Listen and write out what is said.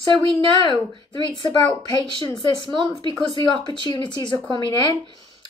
So we know that it's about patience this month because the opportunities are coming in.